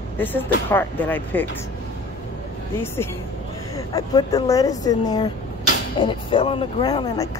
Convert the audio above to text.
This is the cart that I picked. Do you see? I put the lettuce in there and it fell on the ground and I